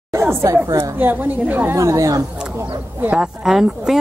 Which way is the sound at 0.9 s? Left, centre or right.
Right.